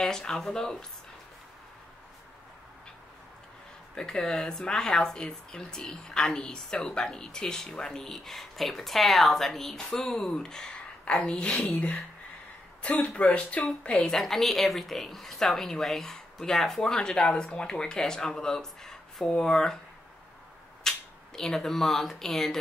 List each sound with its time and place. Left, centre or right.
0.0 s speech: centre
3.9 s speech: centre
14.0 s speech: centre
20.9 s a sound: centre
21.4 s speech: centre